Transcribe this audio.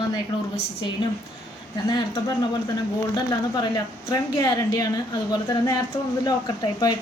വന്നേക്കണ ഉർവശി ചെയിനും ഞാൻ നേരത്തെ പറഞ്ഞ പോലെ തന്നെ ഗോൾഡ് അല്ലാന്ന് പറയില്ല, അത്രയും ഗ്യാരണ്ടിയാണ്. അതുപോലെ തന്നെ നേരത്തെ വന്നത് ലോക്കർ ടൈപ്പ്.